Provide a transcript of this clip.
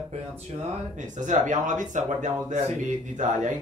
Nazionale. Quindi stasera pigliamo la pizza, guardiamo il derby d'Italia.